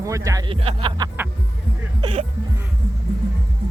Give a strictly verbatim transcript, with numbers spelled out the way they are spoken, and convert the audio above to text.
หัวใจ